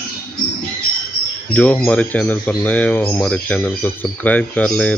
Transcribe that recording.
जो हमारे चैनल पर नए हो हमारे चैनल को सब्सक्राइब कर लें।